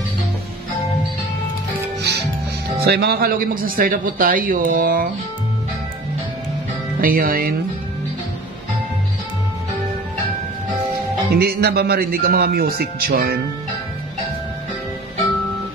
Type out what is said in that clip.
So, yung mga kalugi, magsa-start na po tayo. Ayan. Hindi na ba marinig ang mga music dyan?